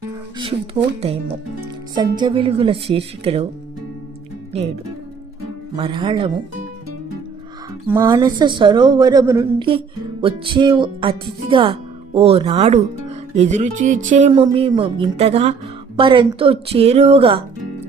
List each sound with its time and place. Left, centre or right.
0.3 s speech: right
2.0 s speech: centre
4.5 s speech: right
5.7 s speech: centre
7.9 s speech: centre